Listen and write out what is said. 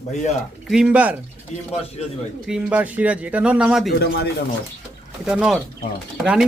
ভাইয়া। ক্রিমবার। ক্রিমবার সিরাজি ভাই। ক্রিমবার সিরাজি। এটা নর না মাদি? ওটা মাদি, এটা নর। এটা নর। হ্যাঁ। রানিং।